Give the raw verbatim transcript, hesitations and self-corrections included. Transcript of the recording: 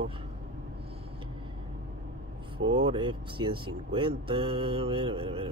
Ford F ciento cincuenta. A ver, a ver, a ver.